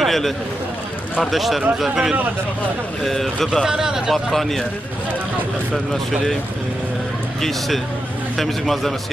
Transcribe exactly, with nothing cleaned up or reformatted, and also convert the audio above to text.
Suriyeli kardeşlerimize bugün e, gıda, battaniye, efendime söyleyeyim, e, giysi, temizlik malzemesi.